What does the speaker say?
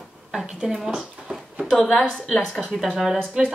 Aquí tenemos todas las cajitas. La verdad es que le